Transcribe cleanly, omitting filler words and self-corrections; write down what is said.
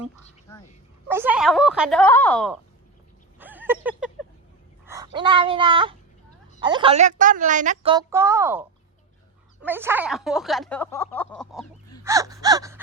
ใช่ ไม่ใช่อะโวคาโด ไม่นาไม่นา อันนี้เขาเรียกต้นอะไรนะโกโก้ ไม่ใช่อะโวคาโด